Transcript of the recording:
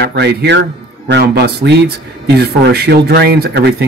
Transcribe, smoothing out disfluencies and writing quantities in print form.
Right here, ground bus leads. These are for our shield drains. Everything.